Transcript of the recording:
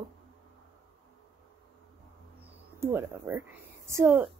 Whatever. So,